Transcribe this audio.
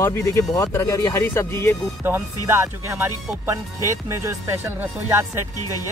और भी देखिए बहुत तरह के, और ये हरी सब्जी ये। तो हम सीधा आ चुके हैं हमारी ओपन खेत में जो स्पेशल रसोई आज सेट की गई है।